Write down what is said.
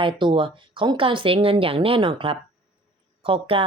ายตัวของการเสียเงินอย่างแน่นอนครับ ข้อ